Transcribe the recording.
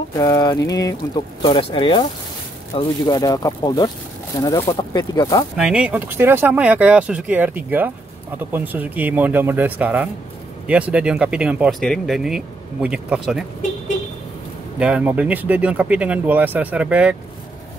Dan ini untuk storage area, lalu juga ada cup holders dan ada kotak P3K. Nah, ini untuk setirnya sama ya kayak Suzuki R3 ataupun Suzuki model-model sekarang. Dia sudah dilengkapi dengan power steering dan ini bunyi klaksonnya. Dan mobil ini sudah dilengkapi dengan dual SRS airbag.